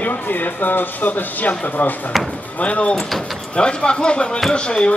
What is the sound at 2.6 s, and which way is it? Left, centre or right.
Speech, left.